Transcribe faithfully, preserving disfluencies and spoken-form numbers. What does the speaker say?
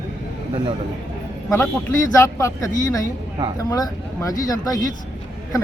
धन्यवाद दादा. मला कुठलीही जातपात कधीही नाही. हां. त्यामुळे माझी जनता हीच.